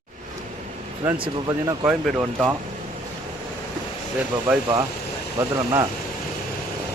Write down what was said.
Friends, இப்போ பார்த்தீங்கன்னா கோயம்பேடு வந்துட்டோம். சரிப்பா, பாய்ப்பா, பத்திரம்ண்ணா.